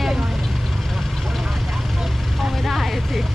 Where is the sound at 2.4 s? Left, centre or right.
Centre.